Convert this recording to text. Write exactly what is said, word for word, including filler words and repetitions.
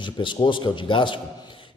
De pescoço, que é o digástrico.